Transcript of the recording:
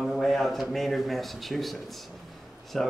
On the way out to Maynard, Massachusetts. So.